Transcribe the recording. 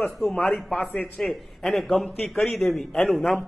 વસ્તુ મારી પાસે છે એને ગમતી કરી દેવી, એનું નામ.